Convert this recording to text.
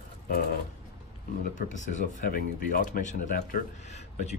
The purposes of having the automation adapter, but you